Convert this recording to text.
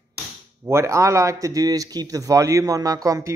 What I like to do is keep the volume on my computer.